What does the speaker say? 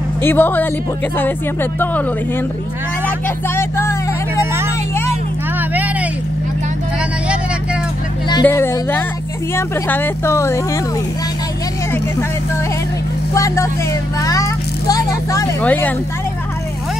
Y vos, Odalí, ¿por qué sabes siempre todo lo de Henry? A la que sabe todo de Henry es la Nayeli. A ver, ahí. La Nayeli la que De verdad, siempre sabes todo de Henry. La Nayeli es la que sabe todo de Henry. Cuando se va, todo sabe. Oigan.